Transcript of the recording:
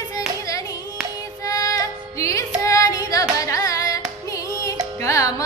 ಸ ನಿ ದ ನಿ ಸ ರಿ ಸ ನಿ ದ ಪ ದ ನಿ ಗ.